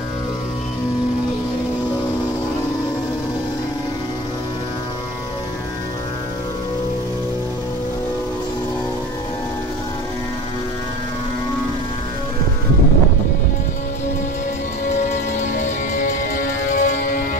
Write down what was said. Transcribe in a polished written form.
(no speech)